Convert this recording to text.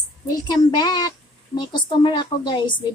Welcome back! May customer ako, guys.